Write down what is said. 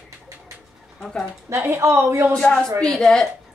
Okay. Oh, we almost destroyed Just beat it.